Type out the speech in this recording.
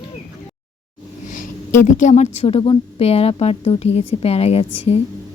এদিকে আমার ছোট বোন পেয়ারা পাড়তে উঠে গেছে, পেয়ারা গেছে।